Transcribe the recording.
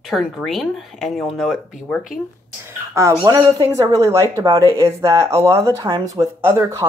turn green and you'll know it be working. One of the things I really liked about it is that a lot of the times with other